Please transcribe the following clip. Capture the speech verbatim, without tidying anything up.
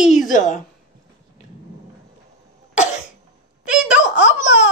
They don't upload.